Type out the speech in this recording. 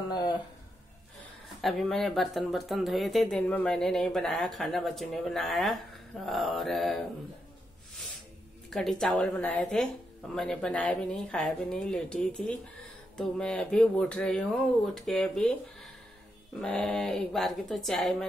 अभी मैंने बर्तन बर्तन धोए थे, दिन में मैंने नहीं बनाया खाना, बच्चों ने बनाया और कढ़ी चावल बनाए थे। मैंने बनाया भी नहीं, खाया भी नहीं, लेटी थी। तो मैं अभी उठ रही हूँ। उठ के अभी मैं एक बार की तो चाय मैं।